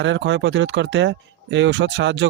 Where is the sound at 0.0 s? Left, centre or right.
Right.